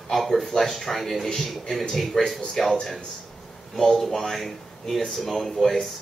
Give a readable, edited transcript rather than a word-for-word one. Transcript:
Awkward flesh trying to imitate graceful skeletons. Mulled wine, Nina Simone voice,